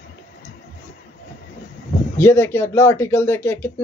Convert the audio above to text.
ये देखिए अगला आर्टिकल देखिए कितना।